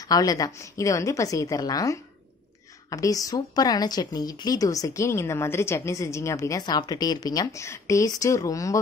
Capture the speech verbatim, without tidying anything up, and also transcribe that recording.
அவ்வளோதான். இதை வந்து இப்போ சேர்த்துடலாம். அப்படியே சூப்பரான சட்னி. இட்லி தோசைக்கு நீங்கள் இந்த மாதிரி சட்னி செஞ்சீங்க அப்படின்னா சாப்பிட்டுட்டே இருப்பீங்க. டேஸ்ட்டு ரொம்ப.